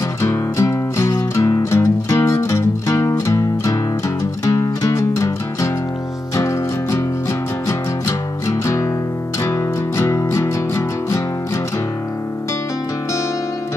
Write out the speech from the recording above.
(no speech)